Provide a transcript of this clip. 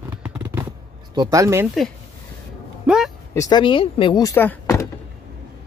Totalmente. Está bien, me gusta.